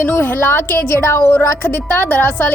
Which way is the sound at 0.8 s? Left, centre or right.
Left.